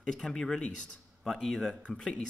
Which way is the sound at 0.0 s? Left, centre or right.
Centre.